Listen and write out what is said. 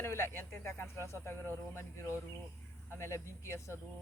ಇಲ್ಲ, ಎಂತೆಂಥ ಕನ್ಸುಗಳು ಸತ್ತೋಗಿರೋರು, ಮನ್ಗಿರೋರು, ಆಮೇಲೆ ಬೆಂಕಿ ಹಚ್ಚೋದು.